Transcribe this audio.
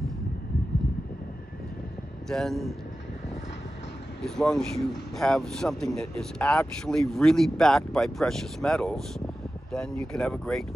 Then as long as you have something that is actually really backed by precious metals, then you can have a great